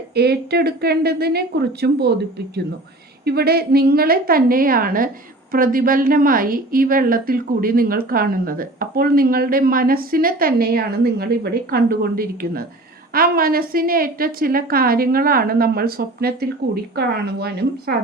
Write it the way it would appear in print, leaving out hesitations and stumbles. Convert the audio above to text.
ഏറ്റെടുക്കേണ്ടതിനെ കുറിച്ചും ബോധിപ്പിക്കുന്നു. ഇവിടെ നിങ്ങളെ തന്നെയാണ് പ്രതിഫലനമായി ഈ വെള്ളത്തിൽ കൂടി നിങ്ങൾ കാണുന്നത്. അപ്പോൾ നിങ്ങളുടെ മനസ്സിനെ തന്നെയാണ് നിങ്ങൾ ഇവിടെ കണ്ടുകൊണ്ടിരിക്കുന്നത്. ആ മനസ്സിനേറ്റ ചില കാര്യങ്ങളാണ് നമ്മൾ സ്വപ്നത്തിൽ കൂടി കാണുവാനും.